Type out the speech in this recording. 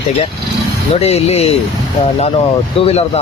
ನೋಡಿ, ಇಲ್ಲಿ ನಾನು ಟೂ ವೀಲರ್ನ.